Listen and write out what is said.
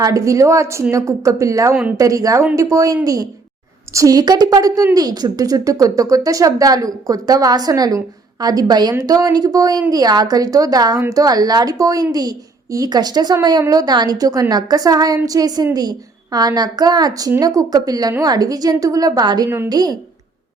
అడవిలో ఆ చిన్న కుక్క పిల్ల ఒంటరిగా ఉండిపోయింది. చీకటి పడుతుంది. చుట్టూ చుట్టూ కొత్త కొత్త శబ్దాలు, కొత్త వాసనలు. అది భయంతో వణికిపోయింది. ఆకలితో దాహంతో అల్లాడిపోయింది. ఈ కష్ట సమయంలో దానికి ఒక నక్క సహాయం చేసింది. ఆ నక్క ఆ చిన్న కుక్క పిల్లను అడవి జంతువుల బారి నుండి.